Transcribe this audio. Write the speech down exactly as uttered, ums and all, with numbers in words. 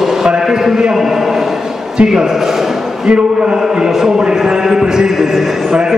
¿Para qué estudiamos? Chicas, quiero una y los hombres que están aquí presentes, ¿para qué?